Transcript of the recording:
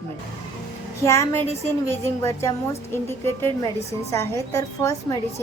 ह्या medicine विजिंगवरच्या most indicated medicines आहेत. तर फर्स्ट मेडिसिन.